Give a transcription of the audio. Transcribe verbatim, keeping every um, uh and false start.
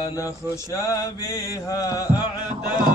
نخشى بها أعداء.